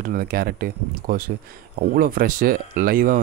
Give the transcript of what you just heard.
அந்த கேரட்டு, கோஸு அவ்வளோ ஃப்ரெஷ்ஷு லைவாக.